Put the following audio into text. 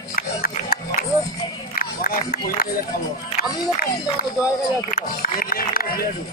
আমি তো পাচ্ছি না, জয়ের কাছে আছি তো।